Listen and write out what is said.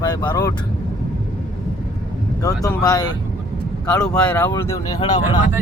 ભાઈ બારોટ, ગૌતમભાઈ, કાળુભાઈ, રાવળદેવ નેહડાવાળા.